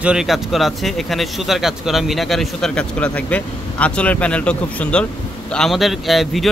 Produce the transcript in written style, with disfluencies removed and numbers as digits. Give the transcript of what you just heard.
জরির কাজ করা আছে, এখানে সুতার কাজ করা, মিনাকারি সুতার কাজ করা থাকবে। আঁচলের প্যানেলটাও খুব সুন্দর। তো আমাদের ভিডিও।